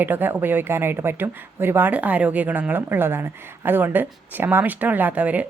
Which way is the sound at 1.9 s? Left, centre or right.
Centre.